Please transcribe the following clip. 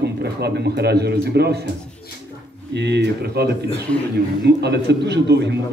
Прахлада Махараджа розібрався, і Прахлада підійшов до нього. Ну, але це дуже довгий момент.